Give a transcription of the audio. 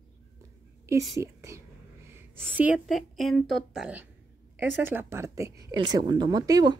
y 7. 7 en total. Esa es la parte, el segundo motivo.